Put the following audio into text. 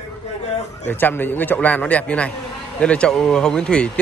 Để chăm được những cái chậu lan nó đẹp như này. Đây là chậu hồng nguyên thủy.